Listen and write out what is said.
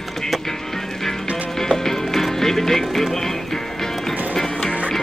Ain't got money in the hole. Baby, take a whip on.